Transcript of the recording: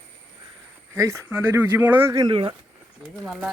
Guys, നല്ല രുചിമുളകൊക്കെ ഉണ്ട് ഇവിടെ. ഇത് നല്ല.